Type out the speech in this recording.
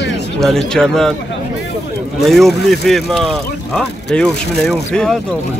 يعني الثمن العيوب اللي فيه ما العيوب شمن عيوب فيه؟